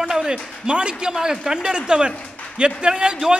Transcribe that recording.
ஒரு மாணிக்கமாக கண்டெடுத்தவர். எத்தனையோ.